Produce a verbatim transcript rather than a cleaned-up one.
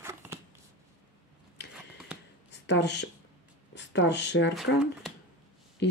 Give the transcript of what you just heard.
Старш, старший аркан. И